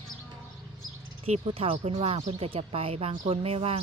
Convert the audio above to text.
ที่ผู้เฒ่าเพิ่นว่างเพิ่นก็จะไป บางคนไม่ว่าง